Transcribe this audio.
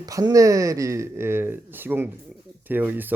판넬이 시공되어 있어.